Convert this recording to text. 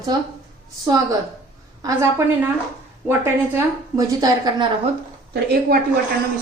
स्वागत. आज आपण आहे ना वाटाण्याचा भजी तयार करणार आहोत. तर एक वाटी वाटाणा मी.